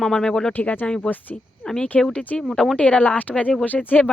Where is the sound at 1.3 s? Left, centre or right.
Left.